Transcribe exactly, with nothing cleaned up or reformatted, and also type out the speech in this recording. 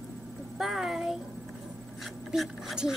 Bye. B T.